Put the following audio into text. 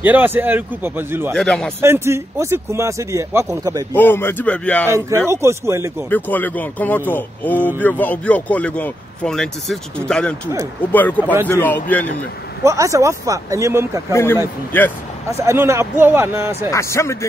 Yɛda wase, Eriku Papa Zulu. Yɛda mo ase. Enti wosi Kumase deɛ, wakɔ nka baabi? Oh, madi baabi a. Nkra wokɔ school in Legon? Mekɔ Legon, kɔmɔtɔ. Obi ɔkɔ Legon from 96 to 2002. Wobɔ Eriku Papa Zulu a, obi anim me. Wɔ asɛ wafa nneɛma mu kakra wɔ life mu. Yes. Asɛ ɛno na aboa wo anaasɛ? Ahyɛ me den.